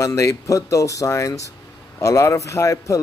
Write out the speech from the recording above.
When they put those signs, a lot of high